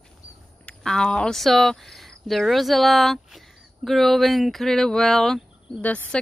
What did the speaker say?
Also the Rosella growing really well. The